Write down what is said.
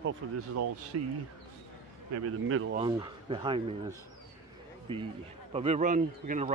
Hopefully this is all C. Maybe the middle one behind me is B. But we're gonna